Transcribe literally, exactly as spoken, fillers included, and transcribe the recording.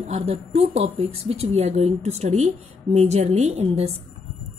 Are the two topics which we are going to study majorly in this.